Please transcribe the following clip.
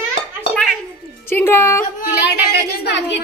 चिंगो. तिला डब्यातच भात.